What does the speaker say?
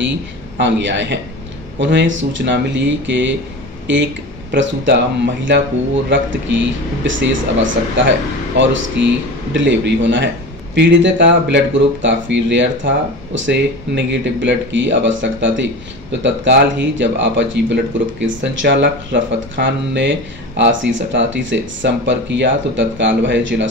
आगे आए हैं। उन्हें सूचना मिली कि एक प्रसूता महिला को रक्त की विशेष आवश्यकता है और उसकी डिलीवरी होना है। पीड़िता का ब्लड ग्रुप काफ़ी रेयर था, उसे नेगेटिव ब्लड की आवश्यकता थी। तो तत्काल ही जब Apache blood group के संचालक रफत खान ने आशीष अटाटी से संपर्क किया तो तत्काल वह जिला।